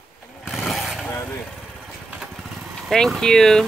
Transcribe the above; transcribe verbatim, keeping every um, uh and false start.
Thank you.